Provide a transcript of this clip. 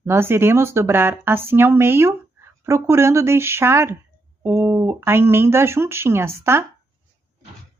Nós iremos dobrar assim ao meio, procurando deixar a emenda juntinhas, tá?